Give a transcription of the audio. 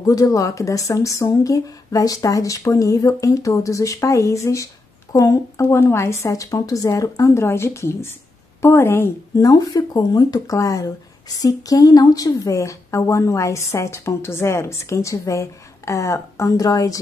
Good Lock da Samsung vai estar disponível em todos os países com a One UI 7.0 Android 15. Porém, não ficou muito claro se quem não tiver a One UI 7.0, se quem tiver Android.